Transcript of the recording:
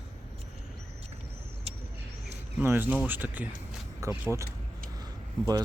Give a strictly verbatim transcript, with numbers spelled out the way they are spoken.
Ну і знову ж таки капот без.